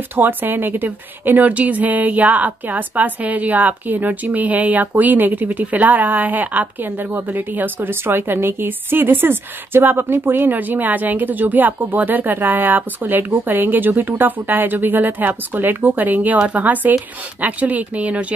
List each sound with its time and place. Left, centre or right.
0.1 s a woman's voice: right